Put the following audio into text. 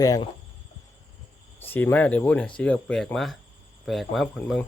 แดง สีไม้เดี๋ยวบุเนี่ยสีแปลกๆมาแปลกมาผลเบิ่ง